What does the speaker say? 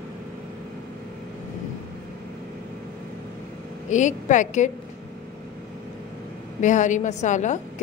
एक पैकेट बिहारी मसाला।